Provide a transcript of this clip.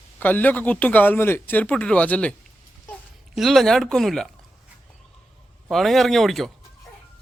കല്ലൊക്കെ കുത്തും കാൽമല്. ചെരുപ്പിട്ടിട്ട് വാ ചെല്ലേ. ഇല്ലല്ല, ഞാൻ എടുക്കൊന്നുമില്ല. വേണമെങ്കിൽ ഇറങ്ങി ഓടിക്കോ.